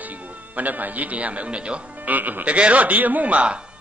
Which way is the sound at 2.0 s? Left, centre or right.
Right.